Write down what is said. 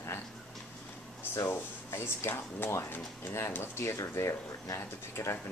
That. So I just got one, and then I left the other there, and I had to pick it up.